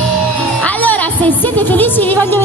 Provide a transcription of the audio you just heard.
Allora, se siete felici vi voglio